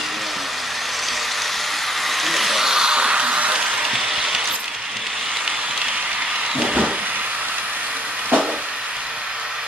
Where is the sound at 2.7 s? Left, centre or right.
Right.